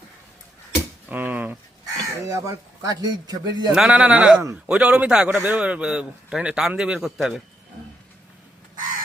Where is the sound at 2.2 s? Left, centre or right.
Right.